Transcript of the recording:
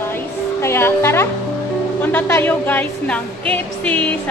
Guys, kaya tara, punta tayo guys ng KFC.